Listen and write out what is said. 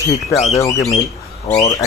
Heat पे आ गए होंगे मेल। और।